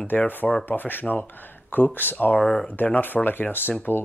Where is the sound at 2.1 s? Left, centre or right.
Left.